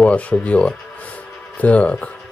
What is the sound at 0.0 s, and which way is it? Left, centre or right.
Speech, centre.